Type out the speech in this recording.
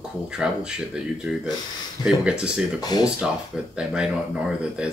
Cool travel shit that you do that people get to see the cool stuff, but they may not know that there's